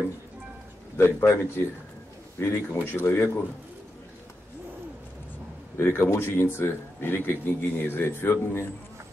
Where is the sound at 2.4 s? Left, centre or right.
Left.